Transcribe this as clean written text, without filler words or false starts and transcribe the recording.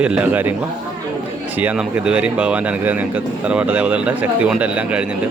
എല്ലാ കാര്യങ്ങളും ചെയ്യാൻ നമുക്ക് ഇതുവരെയും ഭഗവാന്റെ അനുഗ്രഹം ഞങ്ങൾക്ക് തറവാട്ട് ദേവതകളുടെ ശക്തി കൊണ്ടെല്ലാം കഴിഞ്ഞിട്ടുണ്ട്.